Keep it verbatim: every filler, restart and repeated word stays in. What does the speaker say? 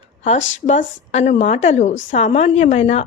Hush bus అను మాటలు సామాన్యమైన.